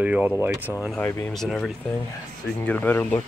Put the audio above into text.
You all the lights on, high beams and everything, so you can get a better look.